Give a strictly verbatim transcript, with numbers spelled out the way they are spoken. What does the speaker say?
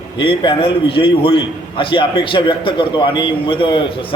हे पॅनल विजयी होईल अशी अपेक्षा व्यक्त करतो आणि उमेदवार.